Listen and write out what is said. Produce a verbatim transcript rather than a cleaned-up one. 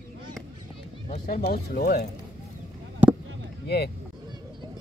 बस सर बहुत स्लो है ये।